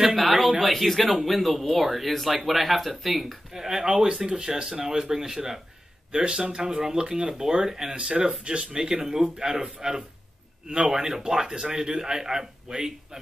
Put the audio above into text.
The battle, but he's gonna win the war is like what I have to think. I always think of chess, and I always bring this shit up. There's sometimes where I'm looking at a board, and instead of just making a move out of no, I need to block this, I need to do that, I wait.